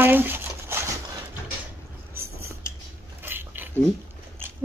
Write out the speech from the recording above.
嗯。